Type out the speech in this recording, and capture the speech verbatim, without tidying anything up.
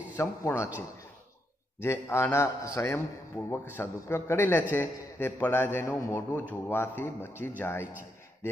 સંપૂર્ણ છે. જે આના સંયમપૂર્વક સદુપયોગ કરી લે છે તે પરાજયનું મોઢું જોવાથી બચી જાય છે.